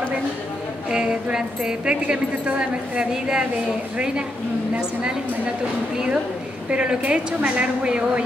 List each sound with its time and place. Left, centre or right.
0.8 s a woman's voice: centre
6.7 s a woman's voice: right